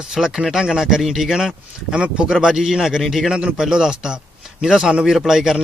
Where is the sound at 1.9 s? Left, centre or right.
Centre.